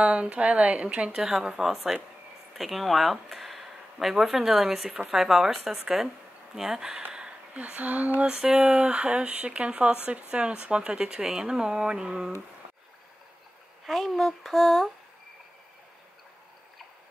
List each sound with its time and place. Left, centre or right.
0.0 s speech: right
1.2 s speech: centre
7.0 s a sound: centre
7.5 s speech: right
8.3 s speech: centre
13.8 s speech: centre